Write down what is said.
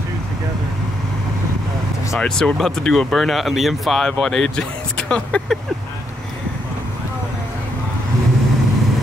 All right, so we're about to do a burnout on the M5 on AJ's car.